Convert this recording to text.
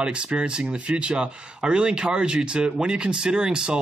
Experiencing in the future, I really encourage you to, when you're considering